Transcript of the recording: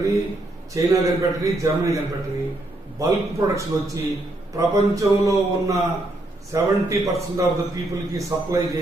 China కనిపెట్టని, Germany కనిపెట్టని, bulk production వచ్చి ప్రపంచంలో ఉన్న 70% ఆఫ్ the పీపుల్కి సప్లై.